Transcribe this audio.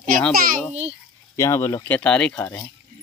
यहाँ बोलो, यहाँ बोलो, केतारी खा रहे हैं।